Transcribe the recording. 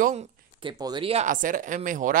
Que podría hacer mejorar.